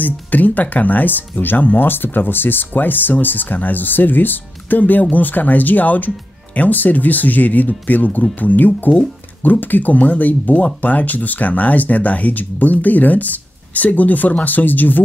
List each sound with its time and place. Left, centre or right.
0.0 s speech: left